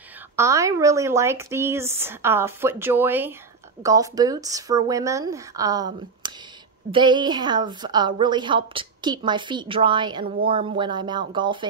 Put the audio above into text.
I really like these FootJoy golf boots for women. They have really helped keep my feet dry and warm when I'm out golfing.